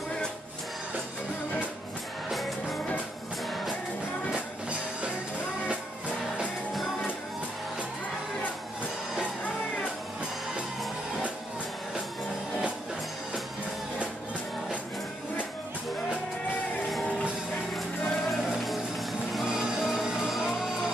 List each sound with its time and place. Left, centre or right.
2.2 s music: centre
4.3 s music: centre
17.7 s music: centre